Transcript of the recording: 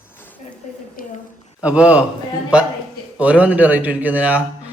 അപ്പോ ഓരോന്നിന്റെ റേറ്റ് എനിക്കെന്തിനാ?